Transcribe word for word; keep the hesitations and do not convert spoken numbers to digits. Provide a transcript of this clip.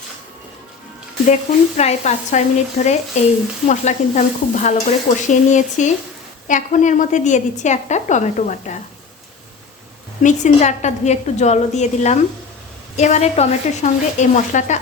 দেখুন, প্রায় পাঁচ ছয় মিনিট ধরে এই মশলা কিন্তু আমি খুব ভালো করে কষিয়ে নিয়েছি। এখন এর মধ্যে দিয়ে দিচ্ছি একটা টমেটো বাটা। মিক্সিং জারটা ধুয়ে একটু জলও দিয়ে দিলাম। এবারে টমেটোর সঙ্গে এই মশলাটা।